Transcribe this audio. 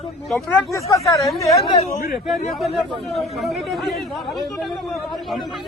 Complaint తీసుకో sir. ఏం లేదు. మీరు ఎఫ్ఐఆర్ చేస్తే కంప్లైంట్.